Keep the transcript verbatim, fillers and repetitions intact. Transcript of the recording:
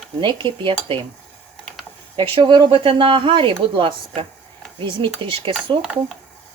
Не кип'ятим. Якщо ви робите на агарі, будь ласка, візьміть трішки соку.